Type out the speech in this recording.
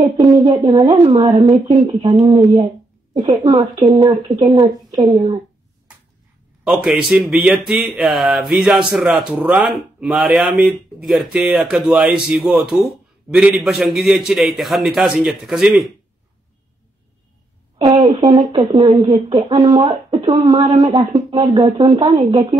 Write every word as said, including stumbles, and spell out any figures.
Itti ni jedhe malee maarameetti miti kan inni jedhe. Isheedhumaaf kennaa akka kennaatti kenne malee. Okay, isin biyyatti viizaan sirraa turraan Maariyaamii gartee akka du'aayii sii gootu birii dhibba shan gizee achi dhayite kan ni taasin jette, akkasimi? Ee, isheen akkas naan jette. Anuma utuu maarameedhaaf hin erga otoo hin taane gatii.